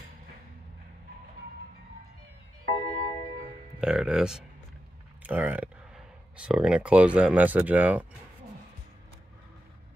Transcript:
There it is. All right, so we're gonna close that message out.